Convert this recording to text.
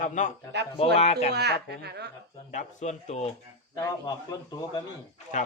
ครับเนาะ ดับ บ่ว่ากันครับผม นะคะเนาะ ดับส่วนตัว แต่ว่าออกส่วนตัวก็มี ครับ